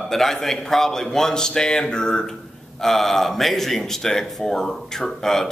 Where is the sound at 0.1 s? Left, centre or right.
Centre.